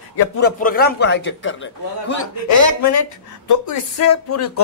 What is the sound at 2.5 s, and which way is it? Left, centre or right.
Speech, left.